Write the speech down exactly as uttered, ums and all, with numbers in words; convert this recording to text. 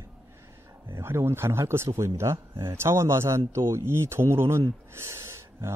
활용은 가능할 것으로 보입니다. 예, 창원 마산 또 이 동으로는.